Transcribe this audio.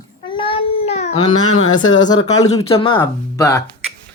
నాన్న. సరే సరే, కాళ్ళు చూపించమ్మా. అబ్బా.